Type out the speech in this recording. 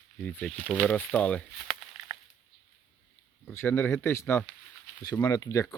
Дивіться, які повиростали. Короче, енергетична, що в мене тут як.